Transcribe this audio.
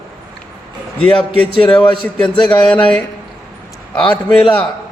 जे या केजचे रहिवासी, त्यांचं गायन आहे. 8 मेला.